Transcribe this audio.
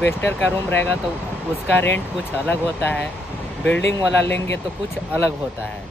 एल्वेस्टर का रूम रहेगा तो उसका रेंट कुछ अलग होता है, बिल्डिंग वाला लेंगे तो कुछ अलग होता है।